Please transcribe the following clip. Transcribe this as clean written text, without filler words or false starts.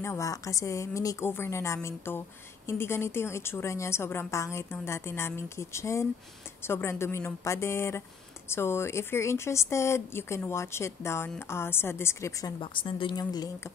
Ginawa kasi minake over na namin to. Hindi ganito yung itsura niya. Sobrang pangit nung dati naming kitchen. Sobrang dumi ng pader. So, if you're interested, you can watch it down sa description box. Nandun yung link.